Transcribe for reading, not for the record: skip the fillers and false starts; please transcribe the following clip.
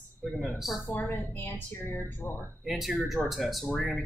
Ligamentous. Perform an anterior drawer. Anterior drawer test. So we're going to be